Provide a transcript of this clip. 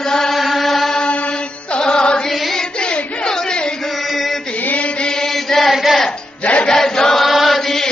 தோதி திக்கு திகு தீதி ஜக ஜக ஜோதி.